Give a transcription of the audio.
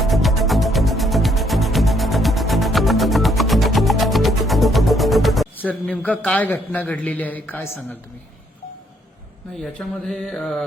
Sir, नेमका काय घटना घडलेली आहे, काय सांगाल तुम्ही? नाही, याच्यामध्ये.